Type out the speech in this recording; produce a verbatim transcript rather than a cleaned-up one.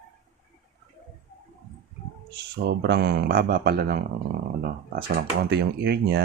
Sobrang baba pala ng ano, taas mo ng konti yung ear niya.